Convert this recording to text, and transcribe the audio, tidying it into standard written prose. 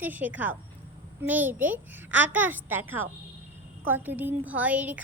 শেখাও, মেয়েদের আকাশ দেখাও। কতদিন ভয়ের।